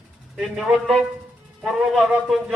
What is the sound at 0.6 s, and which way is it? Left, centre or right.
Speech, centre.